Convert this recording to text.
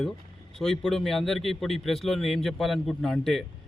so ఇప్పుడు మీ అందరికీ ఇప్పుడు ఈ ప్రెస్లో నేను ఏం చెప్పాలనుకుంటున్నా అంటే,